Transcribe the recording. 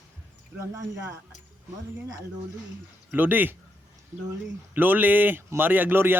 Pero ang angga, mo na na Loli. Lodi. Loli. Loli Maria Gloria.